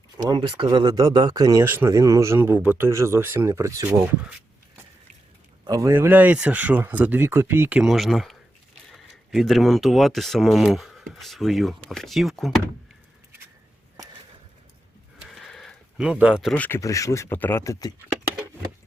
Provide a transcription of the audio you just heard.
Вам би сказали: да, звісно, він нужен був, бо той вже зовсім не працював. А виявляється, що за 2 копійки можна відремонтувати самому свою автівку. Ну да, трошки прийшлось потратити.